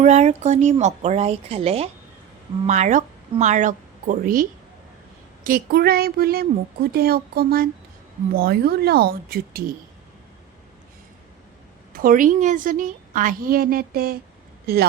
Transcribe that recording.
কেঁকোৰাৰ কণী মকৰাই খালে মাৰক মাৰক কৰি, কেঁকোৰাই বোলে মোকো দে অকণমান, ময়ো লওঁ জুতি। ফৰিং এজনী আহি এনেতে।